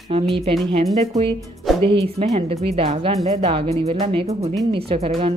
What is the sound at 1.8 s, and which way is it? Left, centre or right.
Speech, right.